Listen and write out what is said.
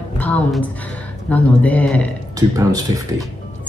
Pounds なので、 £2.50.